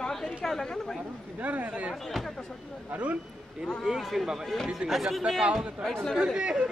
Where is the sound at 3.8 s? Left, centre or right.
Centre.